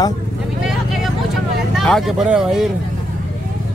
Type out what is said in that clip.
A mí me dijo que yo mucho molestaba. Ah, que por ahí va a ir.